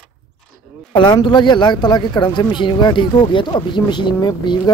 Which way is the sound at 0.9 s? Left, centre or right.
Left.